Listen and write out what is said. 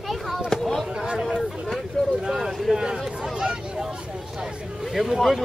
Give him a good.